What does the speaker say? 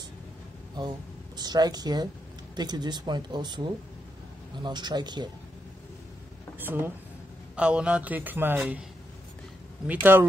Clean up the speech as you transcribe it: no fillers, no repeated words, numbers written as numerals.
I'll strike here, take to this point also, and I'll strike here. So I will now take my meter.